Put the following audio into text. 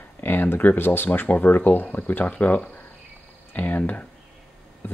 And the grip is also much more vertical, like we talked about. And